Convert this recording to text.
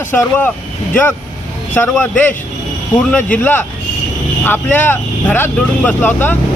सर्व जग, सर्व देश, पूर्ण जिल्हा आपल्या घरात दडून बसला होता.